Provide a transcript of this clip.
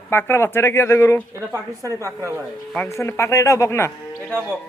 পাকড়া বাচ্চাটা কি জাতের গরু? এটা পাকিস্তানি পাকড়া ভাই। পাকিস্তানি পাকড়া, এটাও বকনা? এটা।